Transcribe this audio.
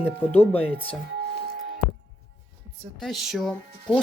Не подобається, це те, що